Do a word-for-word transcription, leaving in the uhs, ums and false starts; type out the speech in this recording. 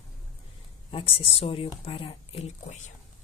Accesorio para el cuello.